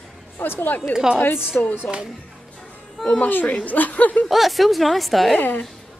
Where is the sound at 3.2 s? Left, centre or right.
Left.